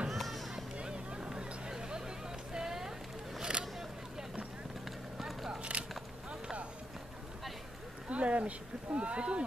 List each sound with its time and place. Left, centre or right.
0.1 s run: centre
0.7 s a sound: right
3.5 s vehicle: right
5.1 s biting: centre
5.6 s a sound: right
8.1 s speech: right